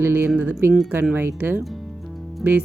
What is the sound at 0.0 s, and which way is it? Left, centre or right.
Speech, right.